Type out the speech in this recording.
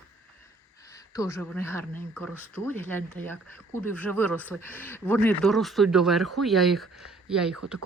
Тоже вони гарненько ростуть. Гляньте, як куди вже виросли. Вони доростуть до верху, я їх отако.